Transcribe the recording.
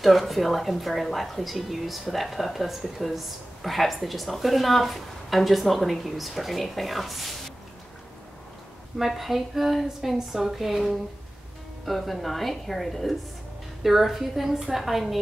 Don't feel like I'm very likely to use for that purpose because perhaps they're just not good enough. I'm just not going to use for anything else. My paper has been soaking overnight. Here it is. There are a few things that I need.